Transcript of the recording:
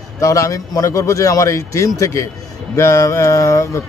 তাহলে আমি মনে করব যে আমার এই টিম থেকে।